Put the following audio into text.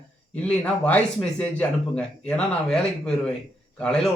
இல்லைன்னா voice message அனுப்புங்க. ஏன்னா நான் வேலைக்கு போயிடுவேன் காலையில்.